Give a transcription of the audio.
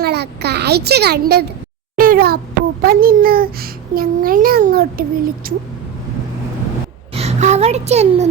ഞങ്ങൾ ആ കാഴ്ച കണ്ടത്. ഒരു അപ്പൂപ്പൻ നിന്ന് ഞങ്ങളെ അങ്ങോട്ട് വിളിച്ചു. അവിടെ ചെന്ന്.